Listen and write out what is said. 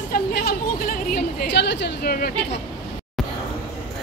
चलने, भूख लग रही है मुझे। चलो चलो चलो, रोटी खाओ।